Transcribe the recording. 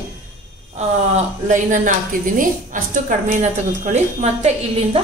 ಲೈನನ್ನು ಹಾಕಿದ್ದೀನಿ. ಅಷ್ಟು ಕಡಿಮೆಯನ್ನು ತೆಗೆದುಕೊಳ್ಳಿ. ಮತ್ತೆ ಇಲ್ಲಿಂದ.